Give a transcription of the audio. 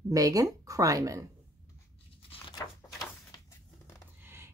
Megan Kreiman.